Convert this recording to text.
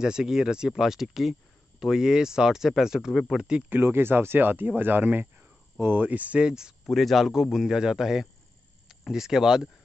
जैसे कि ये रस्सी प्लास्टिक की, तो ये 60 से 65 रुपये प्रति किलो के हिसाब से आती है बाज़ार में, और इससे पूरे जाल को बुन दिया जाता है, जिसके बाद।